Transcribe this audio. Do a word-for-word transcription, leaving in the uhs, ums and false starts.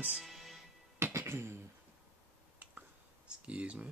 Excuse me.